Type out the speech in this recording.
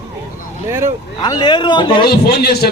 ఒకరోజు ఫోన్ చేస్తే.